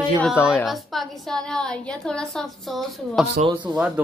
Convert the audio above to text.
ये बताओ यार। बस पाकिस्तान हार गया, थोड़ा सा अफसोस हुआ। अफसोस हुआ।